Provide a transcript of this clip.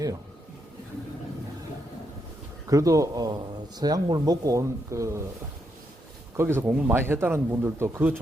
그래도 서양물 먹고 온 거기서 공부 많이 했다는 분들도 그.